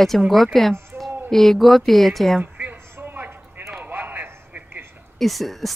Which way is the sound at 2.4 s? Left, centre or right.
Right.